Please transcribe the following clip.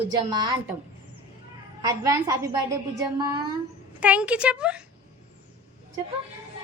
Bujjamma అంటాం. Advance happy birthday Bujjamma. Thank you చెప్పు. చెప్పు.